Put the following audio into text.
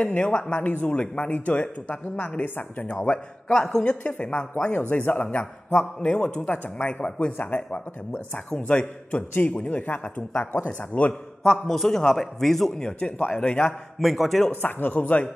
Nên nếu bạn mang đi du lịch, mang đi chơi ấy, chúng ta cứ mang cái đế sạc nhỏ nhỏ vậy. Các bạn không nhất thiết phải mang quá nhiều dây dợ lằng nhằng. Hoặc nếu mà chúng ta chẳng may các bạn quên sạc ấy, các bạn có thể mượn sạc không dây chuẩn chi của những người khác là chúng ta có thể sạc luôn. Hoặc một số trường hợp ấy, ví dụ như ở chiếc điện thoại ở đây nhá, mình có chế độ sạc ngược không dây.